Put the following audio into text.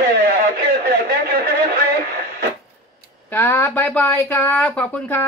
QSL, thank you, 73. ครับ bye bye ครับ ขอบคุณครั